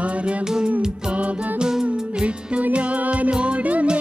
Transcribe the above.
ഭാരവും പാപവും വിട്ടു ഞാനോടുമേ.